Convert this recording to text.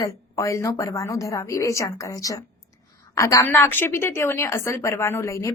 ઓઇલનો પરવાનો ધરાવી વેચાણ કરે છે. આ કામના આક્ષેપિતે તેઓને અસલ પરવાનો લઈને.